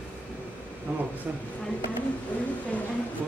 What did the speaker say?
넘어가서. 아니, 아니,